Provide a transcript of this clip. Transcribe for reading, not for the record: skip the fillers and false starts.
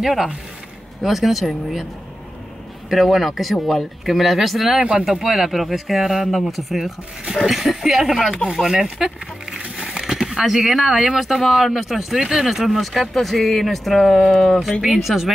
Señora. Luego es que no se ve muy bien. Pero bueno, que es igual. Que me las voy a estrenar en cuanto pueda, pero que es que ahora anda mucho frío, hija. Y ahora no me las puedo poner. Así que nada, ya hemos tomado nuestros turitos, nuestros moscatos y nuestros pinchos.